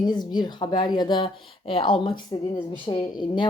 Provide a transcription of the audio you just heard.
Bir haber ya da almak istediğiniz bir şey ne?